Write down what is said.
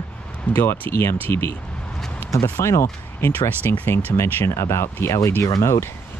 Go up to EMTB. Now, the final interesting thing to mention about the LED remote